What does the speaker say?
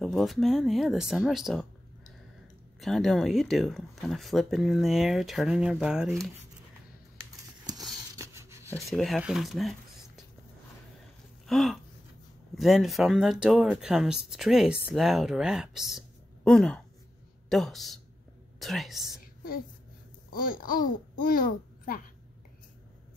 The Wolfman, yeah, the somersault. Kind of doing what you do. Kind of flipping in the air, turning your body. Let's see what happens next. Oh, then from the door comes tres loud raps. Uno, dos, tres. Uno, uno, rap.